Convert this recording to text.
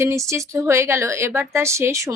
নিশ্চিত হয়ে গেল এবার তার শেষ।